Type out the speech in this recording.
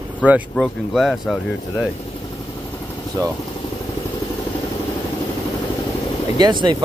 Fresh broken glass out here today. So I guess they